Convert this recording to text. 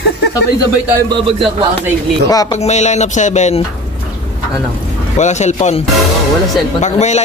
Sabay-sabay tayong babagsak mga cycling. Pag may line of 7, Ano? Wala cellphone. Oh, wala cellphone. Pag may